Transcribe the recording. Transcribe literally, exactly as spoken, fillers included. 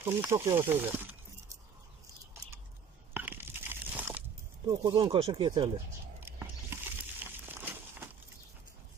Bunu çok yavaş olacak. dokuz on kaşık yeterli.